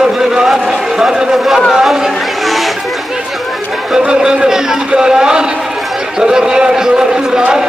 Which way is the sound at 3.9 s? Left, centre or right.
Centre.